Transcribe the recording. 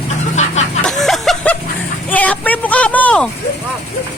Iharap mo yung mukha mo!